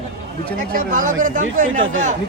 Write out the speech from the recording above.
একটা ভালো করে দাম করে নাও।